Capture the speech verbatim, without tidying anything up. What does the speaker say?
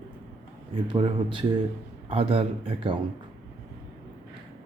এরপরে হচ্ছে আদার অ্যাকাউন্ট।